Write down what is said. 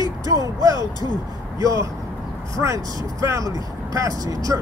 Keep doing well to your friends, your family, pastor, your church.